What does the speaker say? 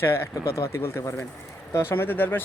একটু কথাবার্তা বলতে পারবেন। তো সময় তো দেশবাসী।